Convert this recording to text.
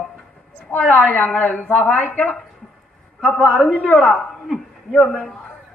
ഒരാൾ ഞങ്ങളെ ഒന്ന് സഹായിക്കണം. അപ്പൊ അറിഞ്ഞില്ലയോടാ? നീ വന്നേ.